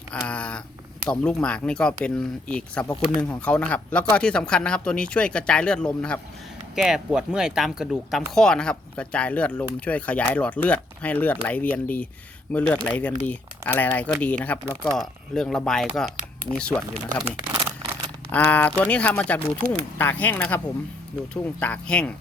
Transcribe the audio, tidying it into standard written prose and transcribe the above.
ต่อมลูกหมากนี่ก็เป็นอีกสรรพคุณหนึ่งของเขานะครับ แล้วก็ที่สำคัญนะครับ ตัวนี้ช่วยกระจายเลือดลมนะครับ แก้ปวดเมื่อยตามกระดูกตามข้อนะครับ กระจายเลือดลมช่วยขยายหลอดเลือดให้เลือดไหลเวียนดี เมื่อเลือดไหลเวียนดี อะไรๆก็ดีนะครับ แล้วก็เรื่องระบายก็มีส่วนอยู่นะครับนี่ ตัวนี้ทำมาจากดูทุ่งตากแห้งนะครับ ผมดูทุ่งตากแห้ง